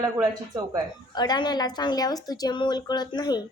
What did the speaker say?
गुळाची चव काय? अडाण्याला चांगल्या वस्तूचे मोल कळत नाही.